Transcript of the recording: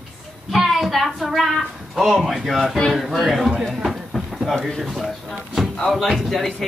Okay, that's a wrap. Oh my gosh, we're gonna win. Oh, here's your flashlight. I would like to dedicate.